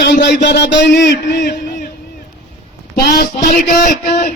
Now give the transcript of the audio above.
আমরা ইজারা দেয়নি। 5 তারিখে।